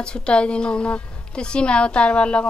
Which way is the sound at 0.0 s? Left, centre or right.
Left.